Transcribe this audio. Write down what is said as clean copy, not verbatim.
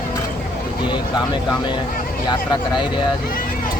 જે ગામે ગામે યાત્રા કરાવી રહ્યા છે.